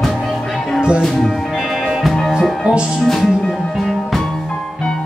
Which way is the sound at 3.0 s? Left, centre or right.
Centre.